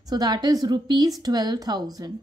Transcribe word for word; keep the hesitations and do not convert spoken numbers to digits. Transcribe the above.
So that is rupees twelve thousand.